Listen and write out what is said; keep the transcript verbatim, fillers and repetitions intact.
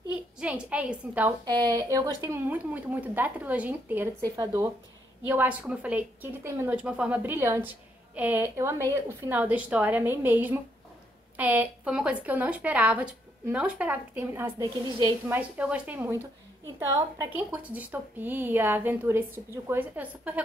E, gente, é isso então. É, eu gostei muito, muito, muito da trilogia inteira do Ceifador. E eu acho, como eu falei, que ele terminou de uma forma brilhante. É, eu amei o final da história, amei mesmo. É, foi uma coisa que eu não esperava, tipo, não esperava que terminasse daquele jeito, mas eu gostei muito. Então, pra quem curte distopia, aventura, esse tipo de coisa, eu super